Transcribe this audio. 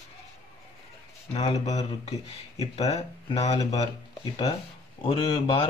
4 பார் இருக்குது. இப்போ 4 பார். இப்போ ஒரு பார்.